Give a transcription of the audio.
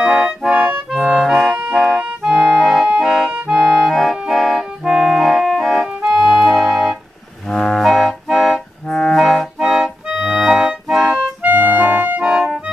(no speech)